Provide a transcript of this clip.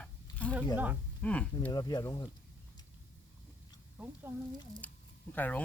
เพียลง ไม่มีเราเพียลงครับ ลงตรงนี้ ไก่ลง